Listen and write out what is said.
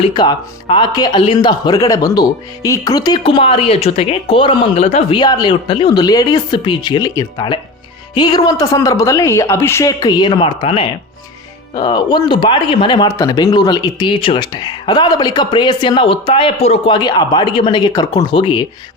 ಬಳಿಕ ಆಕೆ ಅಲ್ಲಿಂದ ಹೊರಗಡೆ ಬಂದು ಈ ಕೃತಿ ಕುಮಾರಿಯ ಜೊತೆಗೆ ಕೋರಮಂಗಲದ VR ಲೇಔಟ್ನಲ್ಲಿ ಒಂದು ಲೇಡೀಸ್ PGಯಲ್ಲಿ ಇರ್ತಾಳೆ. ಹೀಗಿರುವಂಥ ಸಂದರ್ಭದಲ್ಲಿ ಈ ಅಭಿಷೇಕ್ ಏನು ಮಾಡ್ತಾನೆ, ಒಂದು ಬಾಡಿಗೆ ಮನೆ ಮಾಡ್ತಾನೆ ಬೆಂಗಳೂರಿನಲ್ಲಿ ಇತ್ತೀಚೆಗಷ್ಟೇ. ಅದಾದ ಬಳಿಕ ಪ್ರೇಯಸಿಯನ್ನ ಒತ್ತಾಯಪೂರ್ವಕವಾಗಿ ಆ ಬಾಡಿಗೆ ಮನೆಗೆ ಕರ್ಕೊಂಡು ಹೋಗಿ